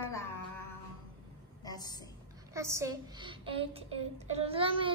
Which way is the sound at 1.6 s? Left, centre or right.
Centre.